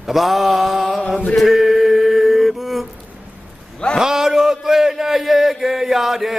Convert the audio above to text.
ကဘာမထေဘူး။ ငါတို့သွေးနဲ့ရေးခဲ့ရတဲ